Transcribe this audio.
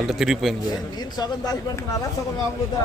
అంటే తిరిగిపోయింది చూడండి. మీరు సగం దాచి పెడుతున్నారా, సగం?